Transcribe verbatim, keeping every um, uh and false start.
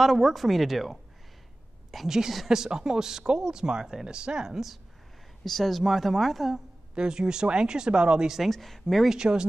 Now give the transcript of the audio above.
Lot of work for me to do. And Jesus almost scolds Martha in a sense. He says, Martha, Martha, there's, you're so anxious about all these things. Mary's chosen